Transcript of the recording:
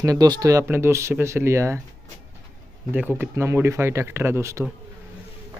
इसने दोस्तों ये अपने दोस्त से पैसे लिया है। देखो कितना मॉडिफाइड ट्रैक्टर है दोस्तों।